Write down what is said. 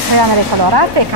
Creioanele colorate.